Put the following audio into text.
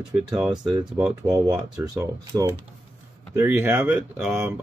Which would tell us that it's about 12 watts or so. So there you have it.